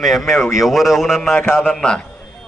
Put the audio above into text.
MA ఎవరు అవునన్నా కాదన్నా.